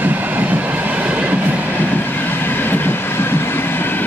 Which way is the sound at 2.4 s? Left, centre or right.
Left.